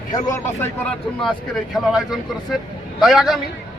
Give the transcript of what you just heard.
খেলোয়াড় বাছাই করার জন্য আজকের এই খেলার আয়োজন করেছে। তাই আগামী